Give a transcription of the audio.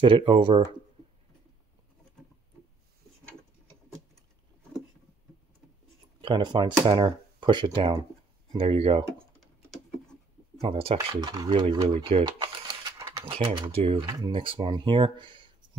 Fit it over, kind of find center, push it down, and there you go. Oh, that's actually really, really good. Okay, we'll do the next one here.